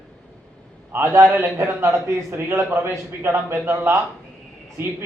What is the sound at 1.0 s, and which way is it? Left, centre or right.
A man's voice, right.